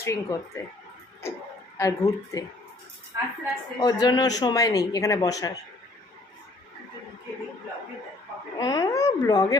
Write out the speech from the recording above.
করতে আর ঘুরতে, ওর জন্য সময় নেই এখানে বসার। ব্লগে।